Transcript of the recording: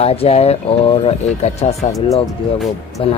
आ जाए और एक अच्छा सा व्लॉग जो है वो बना।